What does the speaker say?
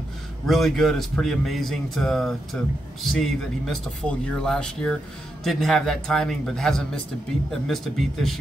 Really good. It's pretty amazing to see that he missed a full year last year. Didn't have that timing, but hasn't missed a beat this year.